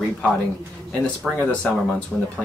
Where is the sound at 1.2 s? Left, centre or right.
Centre.